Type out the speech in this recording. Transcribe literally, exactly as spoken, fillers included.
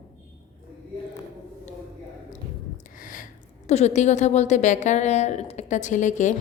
তো সত্যি কথা বলতে বেকার একটা ছেলেকে।